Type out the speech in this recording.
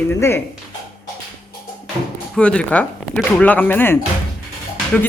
있는데 보여드릴까요? 이렇게 올라가면은 여기.